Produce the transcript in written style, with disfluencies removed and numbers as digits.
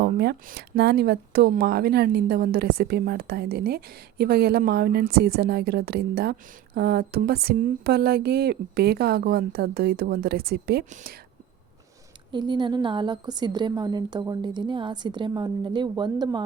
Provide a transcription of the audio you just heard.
ಸೌಮ್ಯ. ನಾನಿವತ್ತು ಮಾವಿನ ಹಣ್ಣಿಂದ ಒಂದು ರೆಸಿಪಿ ಮಾಡ್ತಾಯಿದ್ದೀನಿ. ಇವಾಗೆಲ್ಲ ಮಾವಿನ ಹಣ್ಣು ಸೀಸನ್ ಆಗಿರೋದ್ರಿಂದ ತುಂಬ ಸಿಂಪಲ್ಲಾಗಿ ಬೇಗ ಆಗುವಂಥದ್ದು ಇದು ಒಂದು ರೆಸಿಪಿ. ಇಲ್ಲಿ ನಾನು 4 ಸಿದ್ರೆ ಮಾವಿನ ಹಣ್ಣು ತೊಗೊಂಡಿದ್ದೀನಿ. ಆ ಸಿದ್ರೆ ಮಾವಿನ ಹಣ್ಣಲ್ಲಿ ಒಂದು.